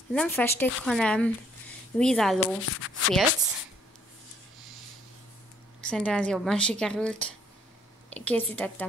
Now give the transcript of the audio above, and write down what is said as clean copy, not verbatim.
Nem festék, hanem vízálló filc. Szerintem ez jobban sikerült. Készítettem.